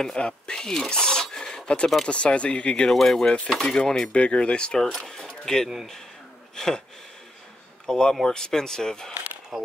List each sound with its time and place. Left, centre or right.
0.0 s speech: centre
2.9 s speech: centre
3.2 s speech: left
3.4 s speech: centre
4.1 s speech: left
7.8 s speech: centre
9.5 s speech: centre